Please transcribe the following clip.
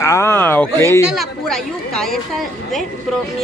Ah, ok. Esta es la pura yuca, esta, ¿ve?